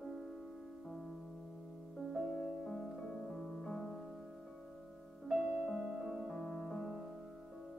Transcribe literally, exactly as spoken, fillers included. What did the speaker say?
(no speech)